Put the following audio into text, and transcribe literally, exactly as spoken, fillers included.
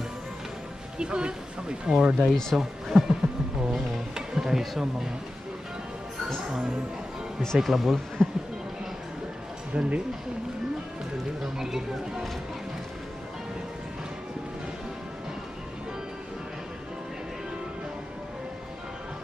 Or Daiso. Oo, Daiso mga kuan. Recyclable. Dali. Dali ra maguba.